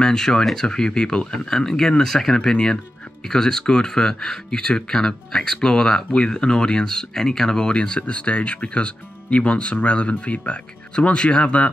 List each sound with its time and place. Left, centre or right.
0.0 s speech: centre
7.7 s speech: left